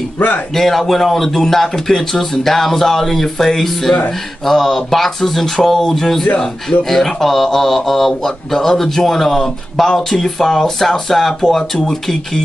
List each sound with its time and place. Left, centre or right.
0.6 s speech: centre